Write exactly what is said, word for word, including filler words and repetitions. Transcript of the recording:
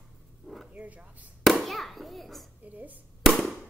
Eardrops. Yeah, it is. It is?